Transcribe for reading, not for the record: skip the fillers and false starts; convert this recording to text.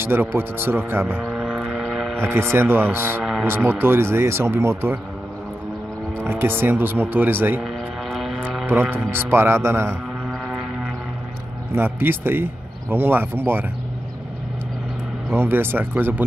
Do aeroporto de Sorocaba, aquecendo os motores aí. Esse é um bimotor, aquecendo os motores aí, pronto, disparada na pista aí. Vamos lá, vamos embora, vamos ver essa coisa bonita.